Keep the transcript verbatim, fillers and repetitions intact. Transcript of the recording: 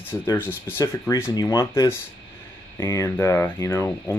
There's a specific reason you want this, and uh, you know, only.